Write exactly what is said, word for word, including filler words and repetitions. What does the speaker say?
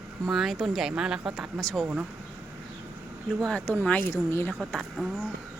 ไม้ต้นใหญ่มากแล้วเขาตัดมาโชว์เนาะ หรือว่าต้นไม้อยู่ตรงนี้แล้วเขาตัดอ๋อ